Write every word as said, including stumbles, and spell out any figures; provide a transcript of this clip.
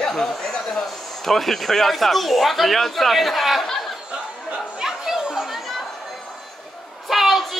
同一个要唱，你要唱。你要 Q 我们啊！超级。